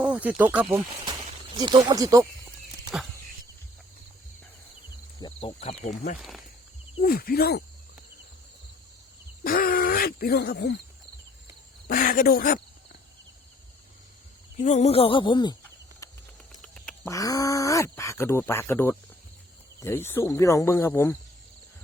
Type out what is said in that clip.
ที่ตกครับผม ที่ตกมันที่ตก อย่าตกครับผมมา อุ้ยพี่น้อง ปาดพี่น้องครับผม ปลากระโดดครับ พี่น้องมึงเอาครับผมนี่ ปาดปลากระโดดปลากระโดด เดี๋ยวซูมพี่น้องเบิ้งครับผม